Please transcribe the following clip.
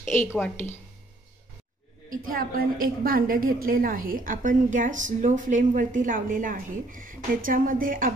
1 वाटी. इथे आपण एक भांडं घेतलेलं आहे. आपण गॅस लो फ्लेमवरती लावलेला आहे. ह्याच्यामध्ये.